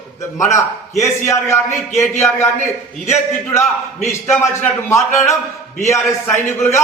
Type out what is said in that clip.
మన కేసీఆర్ గారిని, కేటీఆర్ గారిని ఇదే తిట్టుడా? మీ ఇష్టం వచ్చినట్టు మాట్లాడడం బీఆర్ఎస్ సైనికులుగా.